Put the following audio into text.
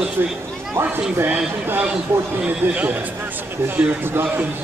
District Marching Band 2014 edition. This year's production.